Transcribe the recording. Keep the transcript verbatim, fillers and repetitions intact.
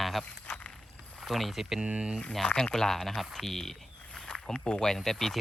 ครับ ตัวนี้จะเป็นหญ้าแพงโกลานะครับ ที่ ผมปลูกไว้ตั้งแต่ปีที่